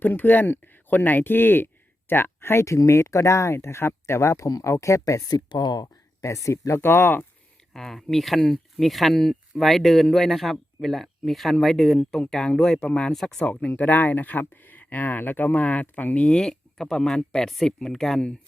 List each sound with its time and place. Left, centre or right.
0.0 s speech: left
5.3 s speech: left
6.2 s speech: left
7.7 s speech: centre
13.4 s speech: left